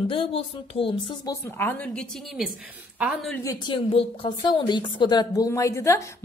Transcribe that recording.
Болсын, толымсыз болсын, а нөлге тең емес. А нөлге тең болып қалса, онда x квадрат болмайды да.